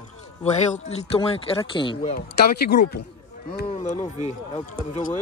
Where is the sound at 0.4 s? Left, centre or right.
Left.